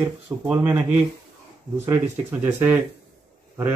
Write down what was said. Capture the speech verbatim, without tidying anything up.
सिर्फ सुपौल में नहीं, दूसरे डिस्ट्रिक्ट्स में जैसे।